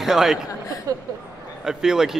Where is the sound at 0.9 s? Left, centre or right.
Right.